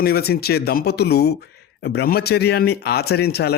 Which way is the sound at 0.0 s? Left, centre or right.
Left.